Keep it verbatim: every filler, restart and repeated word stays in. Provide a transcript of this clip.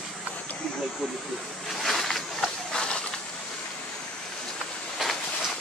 នេះលេខគុណនេះ។